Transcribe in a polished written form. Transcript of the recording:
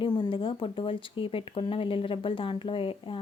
ముందుగా పొట్టు వలిచి పెట్టుకున్న వెల్లుల్లి రెబ్బలు దాంట్లో.